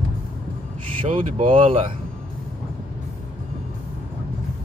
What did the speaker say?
Show de bola!